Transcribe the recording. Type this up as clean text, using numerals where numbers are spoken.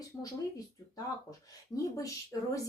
Можливістю також, ніби.